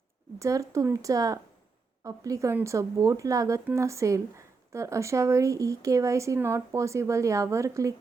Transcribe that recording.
जर तुमचा अप्लिकंटचं बोट लागत नसेल, तर अशावेळी eKYC not possible यावर क्लिक.